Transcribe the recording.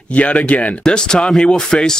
yet again. This time he will face